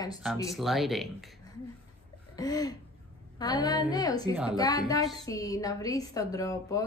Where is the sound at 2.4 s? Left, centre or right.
Centre.